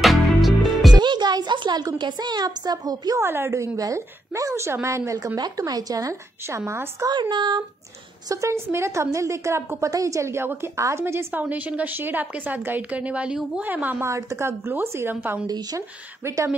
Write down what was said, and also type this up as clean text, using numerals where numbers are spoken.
So hey guys, अस्सलाम वालेकुम, कैसे हैं आप सब? Hope you all are doing well. मैं हूं Shama and welcome back to my channel Shama's corner. So friends, मेरा थंबनेल देखकर आपको पता ही चल गया होगा कि आज मैं जिस फाउंडेशन का शेड आपके साथ गाइड करने वाली हूँ वो है मामा अर्थ का glow serum foundation vitamin।